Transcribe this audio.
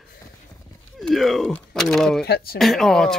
Yo, I love it. Pet simulator. Oh,